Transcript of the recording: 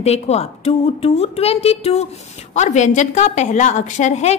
देखो आप 2 2 22 और व्यंजन का पहला अक्षर है।